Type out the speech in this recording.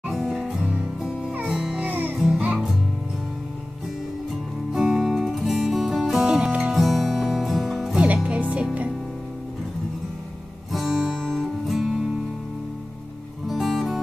Énekelj. Énekelj szépen.